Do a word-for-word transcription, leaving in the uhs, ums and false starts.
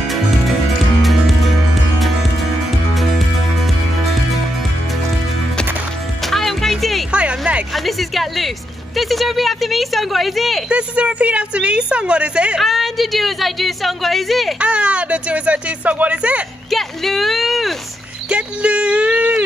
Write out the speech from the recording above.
Hi, I'm Katie. Hi, I'm Meg. And this is Get Loose. This is a repeat after me song, what is it? This is a repeat after me song, what is it? And a do as I do song, what is it? And a do as I do song, what is it? Get loose! Get loose!